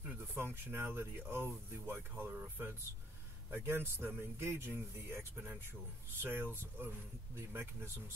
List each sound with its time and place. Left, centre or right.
0.3 s speech: right